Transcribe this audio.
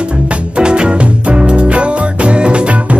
4 days.